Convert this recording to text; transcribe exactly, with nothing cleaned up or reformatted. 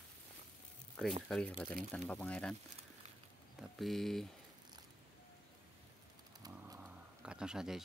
Kering sekali sahabat tani tanpa pengairan. Tapi uh, kacang saja.